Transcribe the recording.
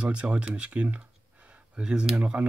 Soll es ja heute nicht gehen, weil hier sind ja noch andere.